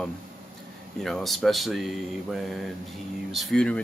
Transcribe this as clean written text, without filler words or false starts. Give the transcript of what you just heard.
You know, especially when he was feuding with